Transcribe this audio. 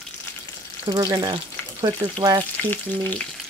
So we're going to put this last piece of meat.